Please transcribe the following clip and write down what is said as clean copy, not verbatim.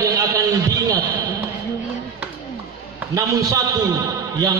Yang akan diingat, namun satu yang